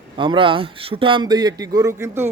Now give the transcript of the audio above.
আমরা সুঠাম দেহি একটি গরু কিন্তু।